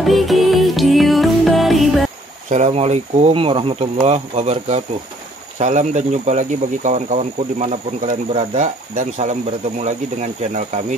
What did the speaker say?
Assalamualaikum warahmatullahi wabarakatuh. Salam dan jumpa lagi bagi kawan-kawanku dimanapun kalian berada, dan salam bertemu lagi dengan channel kami.